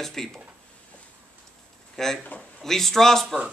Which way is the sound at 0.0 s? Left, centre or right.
Centre.